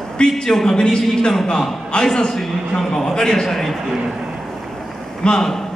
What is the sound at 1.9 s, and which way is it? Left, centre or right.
A man's voice, left.